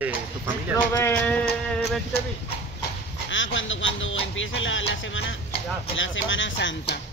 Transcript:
Tu familia. Dentro de 20 días. Ah, cuando empiece la Semana Santa.